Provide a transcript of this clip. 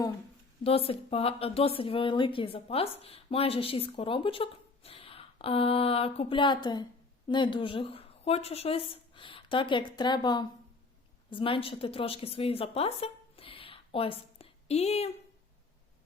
Досить великий запас, майже 6 коробочок. Купляти не дуже хочу щось, так як треба зменшити трошки свої запаси. Ось. І